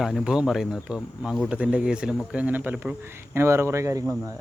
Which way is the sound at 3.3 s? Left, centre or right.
Right.